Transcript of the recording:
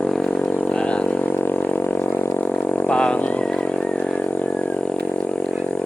Pang.